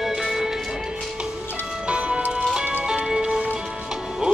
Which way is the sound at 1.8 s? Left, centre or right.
Centre.